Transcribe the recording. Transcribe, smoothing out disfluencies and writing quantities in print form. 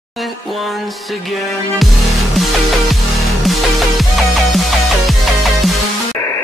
Once again.